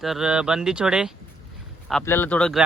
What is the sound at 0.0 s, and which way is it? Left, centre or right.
Speech, centre.